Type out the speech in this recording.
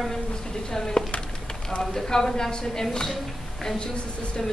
Was to determine the carbon dioxide emission and choose the system.